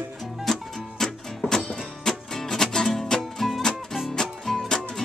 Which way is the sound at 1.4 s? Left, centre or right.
Left.